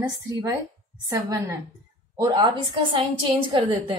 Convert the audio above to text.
-3/7 है और आप इसका साइन चेंज कर देते हैं।